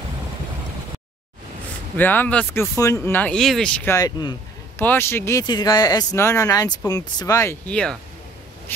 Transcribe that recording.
Wir haben was gefunden nach Ewigkeiten. Porsche GT3 RS 991.2 hier.